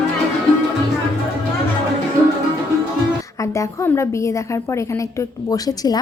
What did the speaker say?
আর দেখো আমরা বিয়ে দেখার পর এখানে একটু বসেছিলাম।